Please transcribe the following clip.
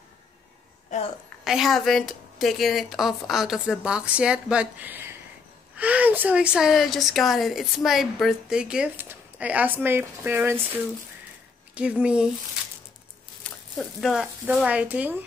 Well, I haven't taken it off out of the box yet, but I'm so excited. I just got it. It's my birthday gift. I asked my parents to give me the lighting.